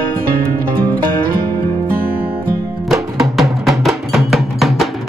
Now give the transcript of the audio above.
(no speech)